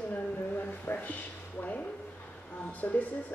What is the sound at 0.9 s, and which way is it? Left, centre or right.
Speech, left.